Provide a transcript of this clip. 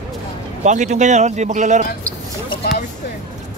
Pangit yung ganyan, oh, hindi maglalaro. Papawis to eh.